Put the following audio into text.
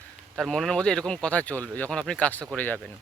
তার মনের মধ্যে এরকম কথা চলবে যখন আপনি কাজটা করে যাবেন।